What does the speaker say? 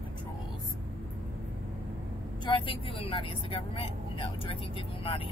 Controls. Do I think the Illuminati is the government? No. Do I think the Illuminati